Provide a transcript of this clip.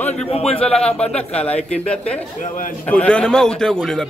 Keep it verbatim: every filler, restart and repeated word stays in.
Libumu ezalaka banda kala, ekenda te. Dernièrement outa kolela.